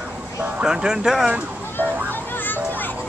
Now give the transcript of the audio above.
Turn, turn, turn.